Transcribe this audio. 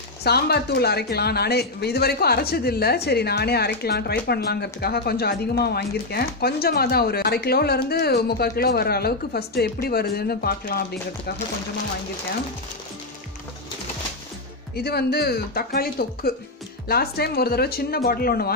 சாம்பார் தூள் அரைக்கலாம். நானே இது வரைக்கும் அரைச்சது இல்லை, சரி நானே அரைக்கலாம் ட்ரை பண்ணலாங்கிறதுக்காக கொஞ்சம் அதிகமாக வாங்கியிருக்கேன். கொஞ்சமாக தான், ஒரு அரை கிலோலேருந்து முக்கால் கிலோ வர்ற அளவுக்கு ஃபஸ்ட்டு எப்படி வருதுன்னு பார்க்கலாம் அப்படிங்கிறதுக்காக கொஞ்சமாக வாங்கியிருக்கேன். இது வந்து தக்காளி தொக்கு. லாஸ்ட் டைம் ஒரு தடவை சின்ன பாட்டில் ஒன்று.